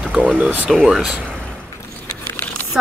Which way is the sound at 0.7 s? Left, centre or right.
Centre.